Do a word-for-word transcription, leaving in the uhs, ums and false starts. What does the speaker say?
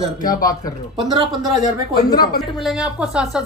क्या बात कर रहे हो? पंद्रह पंद्रह हजार में कोई पंद्रह मिलेंगे आपको सात सात।